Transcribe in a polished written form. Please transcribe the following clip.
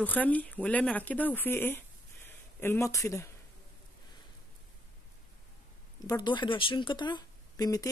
رخامي ولامع كده، وفيه إيه المطفي ده برضو 21 قطعة. ب200.